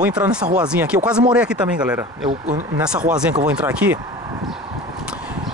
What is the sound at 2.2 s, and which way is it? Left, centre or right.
Speech, right.